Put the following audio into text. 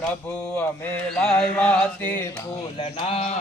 પ્રભુ અમે લાવ્યા તે ફૂલના.